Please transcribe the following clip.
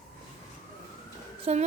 Some